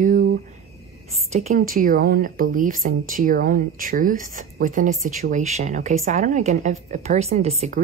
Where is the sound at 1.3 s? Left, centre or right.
Right.